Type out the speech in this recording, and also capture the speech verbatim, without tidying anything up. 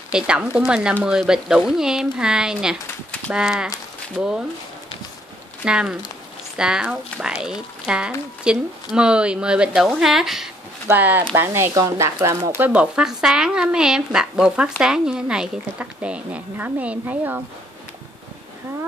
Thì tổng của mình là mười bịch đủ nha em. hai nè, ba, bốn, năm, sáu, bảy, tám, chín, mười. mười bịch đủ ha. Và bạn này còn đặt là một cái bột phát sáng á mấy em. Bột phát sáng như thế này khi ta tắt đèn nè, nó mấy em thấy không? Đó.